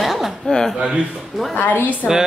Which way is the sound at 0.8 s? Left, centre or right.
Right.